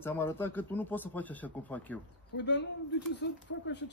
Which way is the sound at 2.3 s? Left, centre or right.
Left.